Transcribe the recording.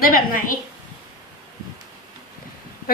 ได้แบบไหน